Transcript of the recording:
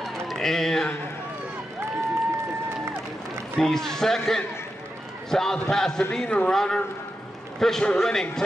And the second South Pasadena runner, official winning.